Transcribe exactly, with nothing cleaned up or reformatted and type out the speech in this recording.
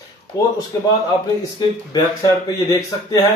और उसके बाद आपने इसके बैक साइड पे ये देख सकते हैं।